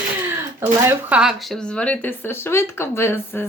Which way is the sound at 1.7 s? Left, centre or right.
Centre.